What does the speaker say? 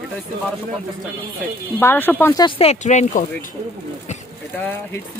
এটা হচ্ছে 1250 টাকা set. 1250 set raincoat. এটা হিট।